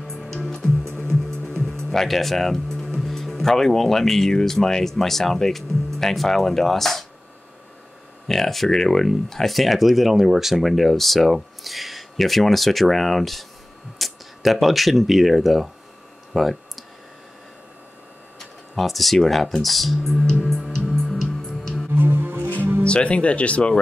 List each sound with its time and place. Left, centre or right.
0.3 s music: centre
1.4 s speech: centre
8.3 s speech: centre
18.4 s speech: centre
20.8 s music: centre
21.9 s music: right
22.8 s speech: left